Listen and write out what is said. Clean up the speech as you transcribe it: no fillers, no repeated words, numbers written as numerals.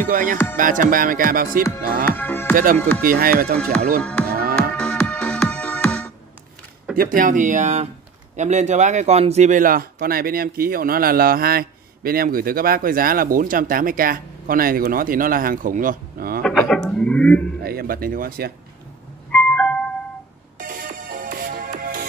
Các bác nhá, 330k bao ship. Đó, chất âm cực kỳ hay và trong trẻo luôn. Đó. Tiếp theo thì em lên cho bác cái con JBL. Con này bên em ký hiệu nó là L2. Bên em gửi tới các bác với giá là 480k. Con này thì của nó thì nó là hàng khủng rồi. Đó. Đấy, em bật lên cho các bác xem.